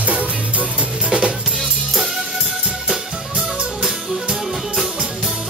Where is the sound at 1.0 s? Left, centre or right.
Right.